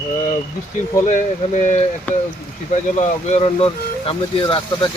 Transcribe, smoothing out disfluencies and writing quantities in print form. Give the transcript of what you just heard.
বৃষ্টির ফলে এখানে একটা সিপাহীজলা অভয়ারণ্যর সামনে দিয়ে রাস্তাটা।